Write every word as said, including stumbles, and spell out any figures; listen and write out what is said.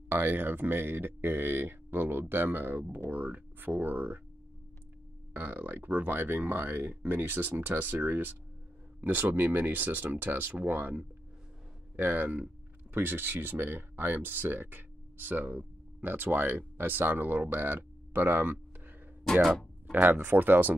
I have made a little demo board for uh, like reviving my mini system test series. This will be mini system test one, and please excuse me, I am sick, so that's why I sound a little bad. But um, yeah, I have the four thousand.